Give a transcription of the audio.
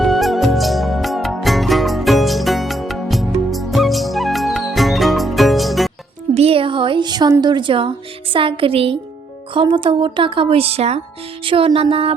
বিয়ে হয় সৌন্দর্য, চাকরি, ক্ষমতা ও টাকা পয়সা সহ নানা।